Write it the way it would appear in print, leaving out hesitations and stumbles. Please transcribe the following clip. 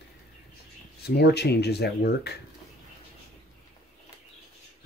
Some more changes at work.